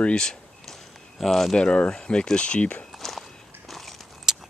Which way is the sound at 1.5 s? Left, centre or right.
Left.